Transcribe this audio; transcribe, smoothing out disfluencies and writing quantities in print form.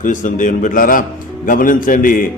క్రీస్తు దేవుని బిడ్డలారా గమనించండి.